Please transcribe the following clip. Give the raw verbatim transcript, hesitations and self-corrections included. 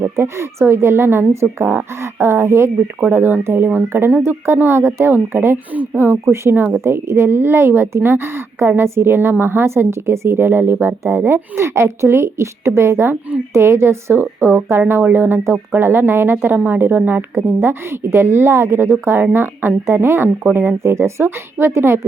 ಆಗುತ್ತೆ. ಸೊ ಇದೆಲ್ಲ ನನ್ನ ಸುಖ, ಹೇಗೆ ಬಿಟ್ಕೊಡೋದು ಅಂತ ಹೇಳಿ ಒಂದು ಕಡೆನೂ ದುಃಖನೂ ಆಗುತ್ತೆ, ಒಂದು ಕಡೆ ಖುಷಿನೂ ಆಗುತ್ತೆ. ಇದೆಲ್ಲ ಇವತ್ತಿನ ಕರ್ಣ ಸೀರಿಯಲ್ನ ಮಹಾಸಂಚಿಕೆ ಸೀರಿಯಲಲ್ಲಿ ಬರ್ತಾ ಇದೆ. ಆ್ಯಕ್ಚುಲಿ ಇಷ್ಟು ಬೇಗ ತೇಜಸ್ಸು ಕರ್ಣ ಒಳ್ಳೆಯವನಂತ ಒಪ್ಕೊಳ್ಳಲ್ಲ. ನಯನ ಥರ ಮಾಡಿರೋ ನಾಟಕದಿಂದ ಇದೆಲ್ಲ ಆಗಿರೋದು ಕರ್ಣ ಅಂತಲೇ ಅಂದ್ಕೊಂಡಿದ್ದಾನೆ ತೇಜಸ್ಸು. ಇವತ್ತಿನ ಎಪಿ.